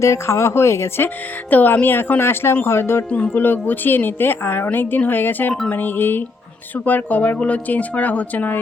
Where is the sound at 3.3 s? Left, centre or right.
Left.